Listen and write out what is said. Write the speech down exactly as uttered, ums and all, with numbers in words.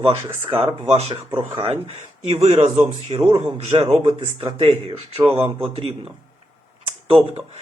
Ваших скарг, ваших прохань, і ви разом з хірургом вже робите стратегію, що вам потрібно. Тобто,